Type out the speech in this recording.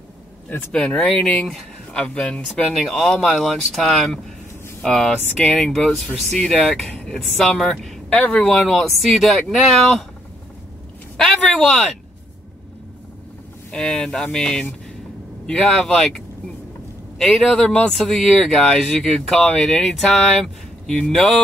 It's been raining. I've been spending all my lunchtime scanning boats for SeaDek. It's summer. Everyone wants SeaDek now. Everyone! And I mean, you have like 8 other months of the year, guys. You could call me at any time. You know.